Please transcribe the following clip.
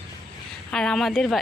আর আমাদের।